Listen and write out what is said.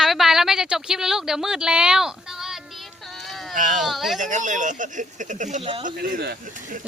บ๊ายบายแล้วแม่จะจบคลิปแล้วลูกเดี๋ยวมืดแล้ว สวัสดีค่ะ อ้าวอย่างนั้นเลยเหรอ แค่นี้เลย